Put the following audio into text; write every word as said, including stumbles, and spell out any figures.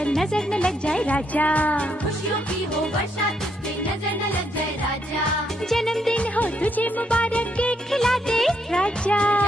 नजर न लग जाए राजा। खुशियों की हो वर्षा तुझ पे नजर न लग जाए राजा। जन्मदिन हो तुझे मुबारक, केक खिला दे राजा।